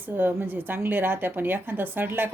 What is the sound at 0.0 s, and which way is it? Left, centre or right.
A woman's voice, right.